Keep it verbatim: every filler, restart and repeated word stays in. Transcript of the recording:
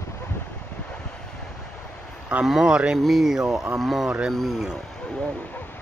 Amore mio, amore mio. Wow.